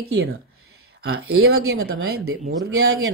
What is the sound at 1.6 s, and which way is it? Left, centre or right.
Speech, right.